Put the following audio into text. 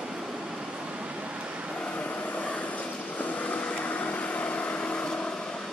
(no speech)